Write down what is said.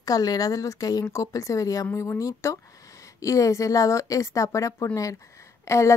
Escalera de los que hay en Coppel, se vería muy bonito. Y de ese lado está para poner la